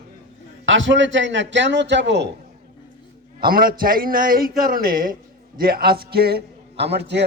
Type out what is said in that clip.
আসলে চাই না। কেন চাবো? আমরা চাই না এই কারণে যে আজকে আমার চেহারা।